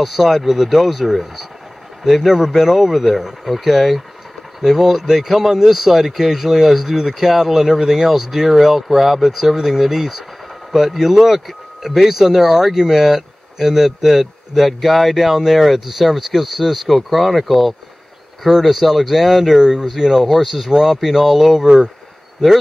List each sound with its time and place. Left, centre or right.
0.0 s speech: centre
20.2 s speech: centre
21.6 s speech: right